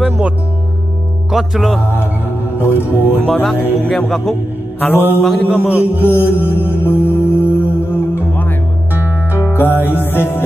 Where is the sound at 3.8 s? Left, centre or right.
Centre.